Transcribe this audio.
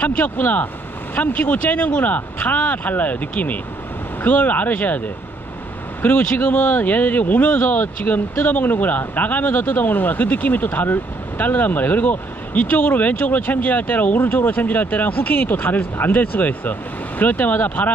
삼켰구나, 삼키고 째는구나, 다 달라요, 느낌이. 그걸 알으셔야 돼. 그리고 지금은 얘네들이 오면서 지금 뜯어먹는구나, 나가면서 뜯어먹는구나, 그 느낌이 또 다르단 말이에요. 그리고 이쪽으로 왼쪽으로 챔질할 때랑 오른쪽으로 챔질할 때랑 후킹이 또 안 될 수가 있어. 그럴 때마다 바람.